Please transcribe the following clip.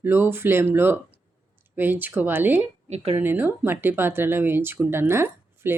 లో ఫ్లేమ్లో వేయించుకోవాలి. ఇక్కడ నేను మట్టి పాత్రలో వేయించుకుంటున్నా. ఫ్లేమ్.